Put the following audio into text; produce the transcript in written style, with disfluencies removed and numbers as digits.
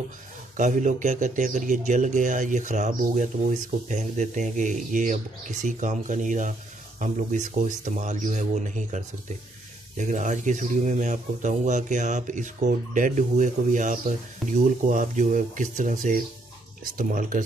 काफ़ी लोग क्या कहते हैं, अगर ये जल गया, ये ख़राब हो गया तो वो इसको फेंक देते हैं कि ये अब किसी काम का नहीं रहा, हम लोग इसको इस्तेमाल जो है वो नहीं कर सकते। लेकिन आज के इस वीडियो में मैं आपको बताऊंगा कि आप इसको डेड हुए को भी आप मॉड्यूल को आप जो है किस तरह से इस्तेमाल कर।